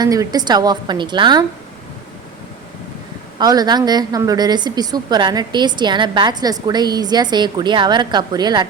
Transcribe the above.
கலந்து விட்டு stove off பண்ணிக்கலாம். அவ்வளோதாங்க நம்மளோட ரெசிபி. சூப்பரான டேஸ்டியான பேச்சுலர்ஸ் கூட ஈஸியாக செய்யக்கூடிய அவரைக்காய் பொரியல்.